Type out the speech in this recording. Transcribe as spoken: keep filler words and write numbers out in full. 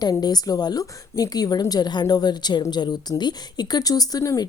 Ten డేస్లో వాళ్ళు మీకు ఇవ్వడం జరు హ్యాండ్ ఓవర్ చేయడం జరుగుతుంది. ఇక్కడ చూస్తున్న మీ.